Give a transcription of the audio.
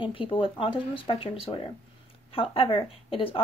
In people with autism spectrum disorder. However, it is